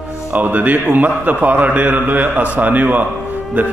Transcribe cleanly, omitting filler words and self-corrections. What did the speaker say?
او د دې امت لپاره ډېره لویه اساني وه. د.